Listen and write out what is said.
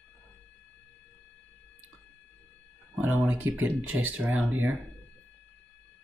I don't want to keep getting chased around here.